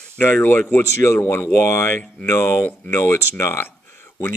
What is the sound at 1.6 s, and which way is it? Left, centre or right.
Speech, left.